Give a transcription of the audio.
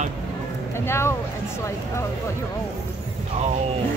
And now it's like, oh, well, you're old. Oh.